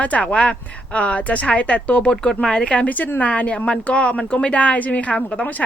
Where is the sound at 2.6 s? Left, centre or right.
Left.